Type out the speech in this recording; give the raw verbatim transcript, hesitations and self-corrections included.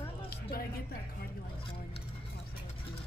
But I get that Cardi likes wine.